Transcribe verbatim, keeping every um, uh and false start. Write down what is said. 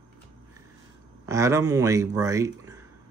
Adam Wainwright.